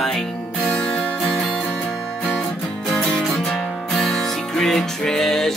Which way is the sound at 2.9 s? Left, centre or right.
Centre.